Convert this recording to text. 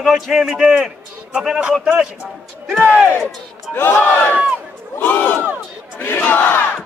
Noite, MDM. Tô vendo a contagem? 3, 2, 1, viva!